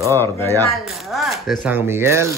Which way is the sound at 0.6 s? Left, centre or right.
Centre.